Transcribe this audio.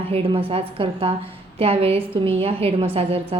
Head massage करता त्यावेळेस तुम्ही या हेड मसाजरचा.